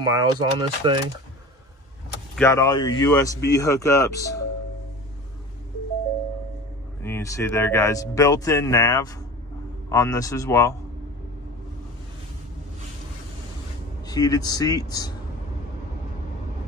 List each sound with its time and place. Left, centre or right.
0.0 s speech: centre
2.3 s a man's voice: centre
7.0 s a man's voice: centre
14.0 s a man's voice: centre